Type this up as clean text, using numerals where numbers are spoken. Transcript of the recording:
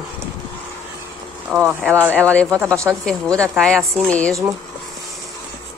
Ó, ela levanta bastante fervura, tá? É assim mesmo.